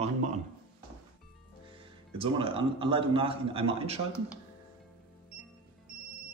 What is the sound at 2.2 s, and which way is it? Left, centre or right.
Speech, centre.